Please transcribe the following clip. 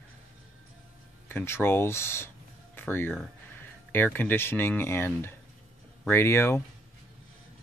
Controls for your air conditioning and radio.